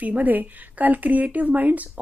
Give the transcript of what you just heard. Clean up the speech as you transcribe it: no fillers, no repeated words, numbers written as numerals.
मध्ये काल creative minds.